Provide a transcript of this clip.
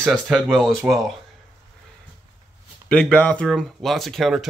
Recessed headwell as well. Big bathroom, lots of countertops.